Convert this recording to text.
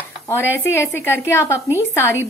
और ऐसे ऐसे करके आप अपनी सारी